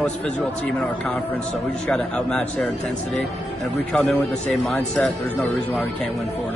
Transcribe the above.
Most physical team in our conference, so we just got to outmatch their intensity. And if we come in with the same mindset, there's no reason why we can't win 4.